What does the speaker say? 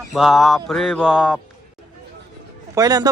बाप रे बाप, पहिल्यांदा.